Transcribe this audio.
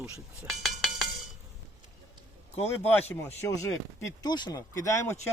Тушиться. Коли бачимо, що вже підтушено, кидаємо.